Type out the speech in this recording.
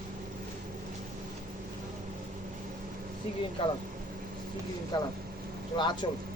Sea green colour, sea green colour, চলো আঁচল।